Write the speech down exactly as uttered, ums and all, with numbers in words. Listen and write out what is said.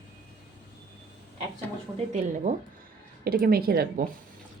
এক চামচ মধ্যে তেল নেব, এটাকে মেখে রাখবো।